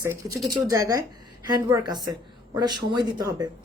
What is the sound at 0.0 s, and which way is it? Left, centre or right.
Speech, centre.